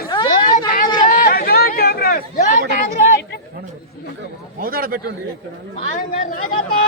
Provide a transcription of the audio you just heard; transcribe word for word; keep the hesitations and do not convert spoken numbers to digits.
Jai Congress! Jai Congress! అవుతాడ పెట్టుండి.